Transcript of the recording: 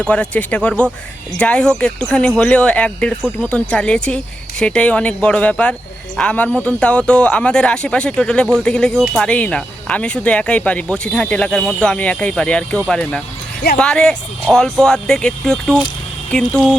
করার চেষ্টা করব। যাই হোক, একটুখানি হলেও 1-1.5 ফুট মতন চালিয়েছি, সেটাই অনেক বড় ব্যাপার। আমার মতন তাও তো আমাদের আশেপাশে টোটালে বলতে গেলে কেউ পারেই না, আমি শুধু একাই পারি। বসিরহাট এলাকার মধ্যে আমি একাই পারি, আর কেউ পারে না। পারে অল্প অর্ধেক একটু একটু, কিন্তু।